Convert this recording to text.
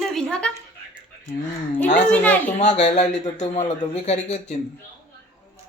नवीन हो का? हे नवीन आली. असं जर तू मागायला लागली तर तुम्हाला तर भिकारी करशील.